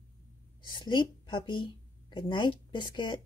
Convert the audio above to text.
Sleep, puppy. Good night, Biscuit.